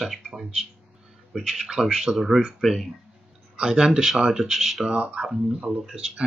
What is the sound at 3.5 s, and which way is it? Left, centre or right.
Speech, right.